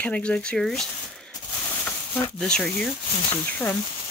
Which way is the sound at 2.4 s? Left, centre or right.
Centre.